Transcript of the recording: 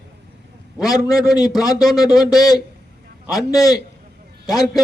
వారు ఉన్నటువంటి ఈ ప్రాంతం ఉన్నటువంటి అన్ని కార్యక్రమాలు.